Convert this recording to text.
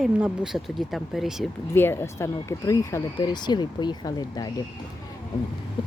На буса, тоді там дві остановки проїхали, пересіли і поїхали далі. От.